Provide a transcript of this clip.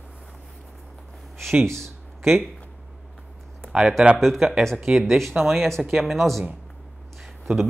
X, ok? Área terapêutica, essa aqui é deste tamanho e essa aqui é menorzinha. Tudo